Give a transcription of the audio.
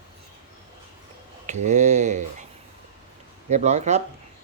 โอเค เรียบร้อยครับ